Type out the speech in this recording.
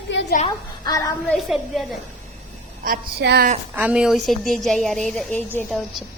দিয়ে যাও আর আমরা এই সাইড দিয়ে যাই। আচ্ছা, আমি ওই সাইড দিয়ে যাই। আর এই যে এটা হচ্ছে।